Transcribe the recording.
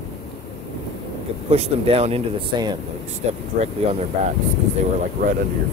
You could push them down into the sand, like step directly on their backs because they were like right under your